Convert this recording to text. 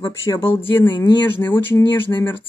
Вообще обалденные, нежные, очень нежное мерцание.